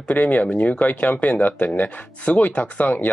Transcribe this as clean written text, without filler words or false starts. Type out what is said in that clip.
プレミアム入会キャンペーンであったりね、すごいたくさんや